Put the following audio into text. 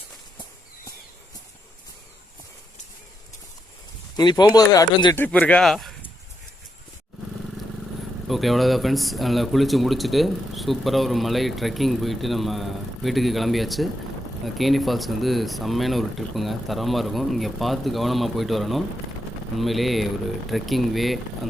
நீ போகும்போது adventure trip இருக்கா? ஓகே, அவ்வளோதான் ஃப்ரெண்ட்ஸ். நல்லா குளித்து முடிச்சுட்டு சூப்பராக ஒரு மலை ட்ரெக்கிங் போயிட்டு நம்ம வீட்டுக்கு கிளம்பியாச்சு. கேணி ஃபால்ஸ் வந்து செம்மையான ஒரு ட்ரிப்புங்க, தரமாக இருக்கும். இங்கே பார்த்து கவனமாக போயிட்டு வரணும். உண்மையிலே ஒரு ட்ரெக்கிங் வே.